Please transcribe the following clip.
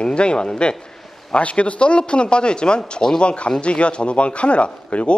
굉장히 많은데 아쉽게도 썬루프는 빠져있지만 전후방 감지기와 전후방 카메라 그리고